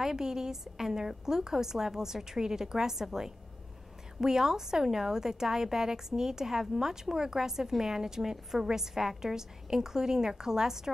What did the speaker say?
Diabetes and their glucose levels are treated aggressively. We also know that diabetics need to have much more aggressive management for risk factors, including their cholesterol.